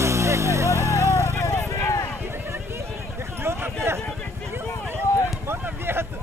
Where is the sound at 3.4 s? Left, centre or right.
Right.